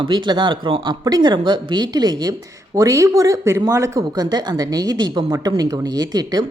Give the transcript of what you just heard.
வீட்டில் தான் இருக்கிறோம் அப்படிங்கிறவங்க வீட்டிலேயே ஒரே ஒரு பெருமாளுக்கு உகந்த அந்த நெய் தீபம் மட்டும் நீங்கள் ஒன்று ஏற்றிட்டு.